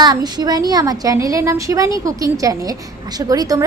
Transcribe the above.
আমি শিবানী, আমার চ্যানেলের নাম শিবানী কুকিং চ্যানেল। আশা করি তোমরা